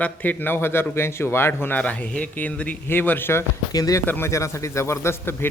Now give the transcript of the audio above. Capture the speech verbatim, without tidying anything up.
थेट नऊ हजार रुपयांची वाढ होणार आहे. हे केंद्रीय हे वर्ष केंद्रीय कर्मचाऱ्यांसाठी जबरदस्त भेट.